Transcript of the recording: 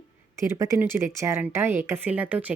తిరుపతి నుంచి తెచ్చారంట. ఏకశిలతో.